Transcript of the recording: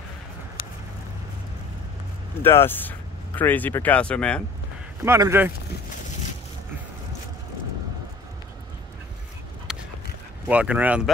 Das crazy Picasso man. Come on, MJ. Walking around the